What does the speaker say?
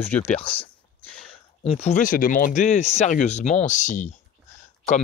Vieux perse. On pouvait se demander sérieusement si, comme